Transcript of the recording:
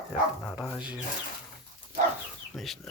Jak na razie. Myślę,